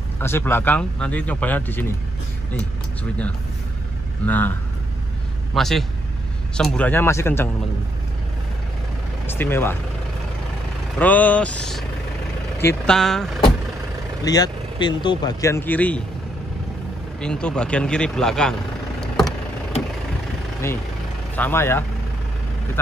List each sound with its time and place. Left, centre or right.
0.2 s speech: centre
4.3 s speech: centre
9.3 s speech: centre
11.0 s speech: centre
14.2 s speech: centre
17.2 s speech: centre
21.4 s speech: centre